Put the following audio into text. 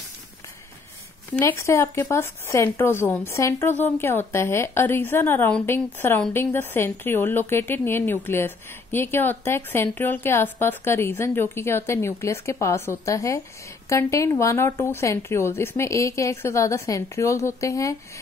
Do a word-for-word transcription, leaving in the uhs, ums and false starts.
Next है आपके पास centrosome. Centrosome क्या होता है? A region surrounding surrounding the centriole located near nucleus. ये क्या होता है? एक सेंट्रियोल के आसपास का रीजन जो कि क्या होता है, न्यूक्लियस के पास होता है। Contain one or two centrioles, इसमें एक या एक से ज्यादा सेंट्रियोल्स होते हैं।